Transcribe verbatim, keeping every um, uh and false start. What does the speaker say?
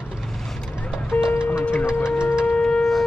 I'm gonna turn real quick.